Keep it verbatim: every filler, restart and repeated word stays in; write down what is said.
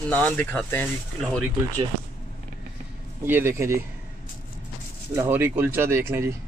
नान दिखाते हैं जी, लाहौरी कुलचे। ये देखें जी, लाहौरी कुलचा देख लें जी।